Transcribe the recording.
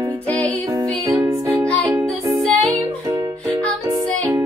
Every day feels like the same. I'm insane.